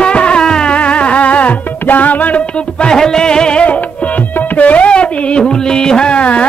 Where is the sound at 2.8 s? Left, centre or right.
Centre.